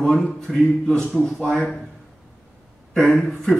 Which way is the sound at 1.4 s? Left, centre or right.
Centre.